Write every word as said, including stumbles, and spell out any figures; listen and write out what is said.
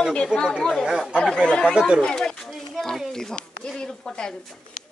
குப்பை போட்டிருக்காங்க. அப்படி போயிடலாம், பக்கத்து தெரு. இரு இரு போட்டா.